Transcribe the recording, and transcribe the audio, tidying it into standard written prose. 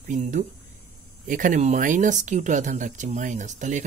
বিন্দু, এখানে minus Q2 আধান রাখছি, মাইনাস, তাহলে।